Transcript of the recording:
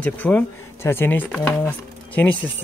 제품. 자, 제니시스.